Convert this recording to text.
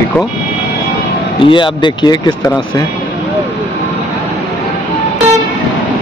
को। ये आप देखिए किस तरह से।